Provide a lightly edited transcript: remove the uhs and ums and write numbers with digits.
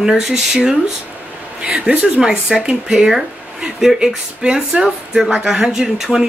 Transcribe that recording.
Nurse's shoes. This is my second pair. They're expensive. They're like $120.